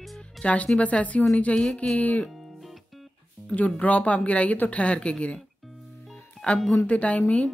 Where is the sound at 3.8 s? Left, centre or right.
Left.